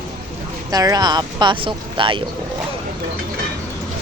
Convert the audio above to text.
Tara, pasok tayo.